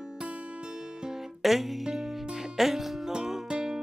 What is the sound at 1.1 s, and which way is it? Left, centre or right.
Music, centre.